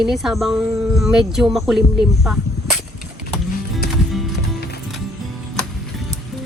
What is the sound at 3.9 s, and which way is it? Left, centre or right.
Music, centre.